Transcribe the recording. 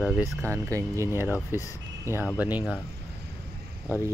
अवेश खान का engineer office यहाँ बनेगा। और।